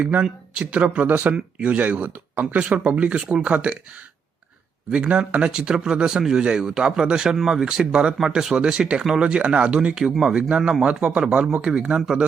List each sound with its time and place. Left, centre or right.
0.0 s speech: right
4.9 s speech: right; by 10.8 s centre
10.8 s speech: right